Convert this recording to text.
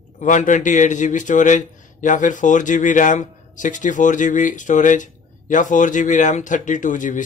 128 GB storage या फिर 4 GB RAM 64 GB storage या 4 GB RAM 32 GB।